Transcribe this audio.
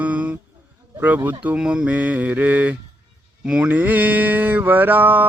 प्रभु तुम मेरे मुनिवरा.